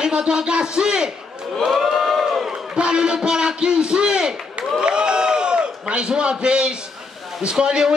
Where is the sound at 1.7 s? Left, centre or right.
Centre.